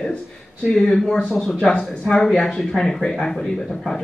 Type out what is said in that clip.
To more social justice. How are we actually trying to create equity with the project?